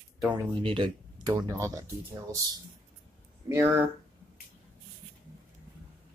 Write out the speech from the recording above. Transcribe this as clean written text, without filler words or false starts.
Don't really need to go into all that details. Mirror.